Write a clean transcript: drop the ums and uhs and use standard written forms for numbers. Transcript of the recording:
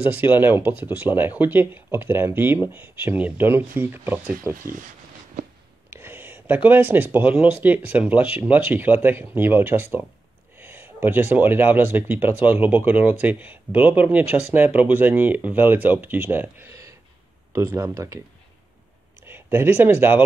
Zesílenému pocitu slané chuti, o kterém vím, že mě donutí k procitnutí. Takové sny z pohodlnosti jsem v mladších letech míval často. Protože jsem odedávna zvyklý pracovat hluboko do noci, bylo pro mě časné probuzení velice obtížné. To znám taky. Tehdy se mi zdávalo,